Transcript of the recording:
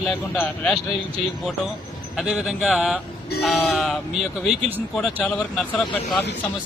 లేకుండా rash driving చేయకపోవటం, అదేవిధంగా మీ యొక్క వెహికల్స్ కూడా చాలా వరకు నర్సరావుపేట ట్రాఫిక్ సమస్య.